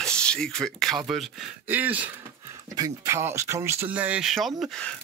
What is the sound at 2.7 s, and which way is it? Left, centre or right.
Speech, right.